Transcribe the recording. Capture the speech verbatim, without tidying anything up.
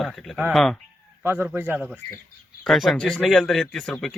मार्केटला. हा. पाच रुपये जादा बसते. काय सांगता? पंचवीस नाही गेलं तर हे तीस रुपये.